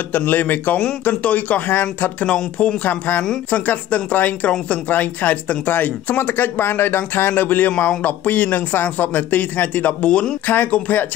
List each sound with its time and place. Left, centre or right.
0.1 s speech: left
2.8 s speech: left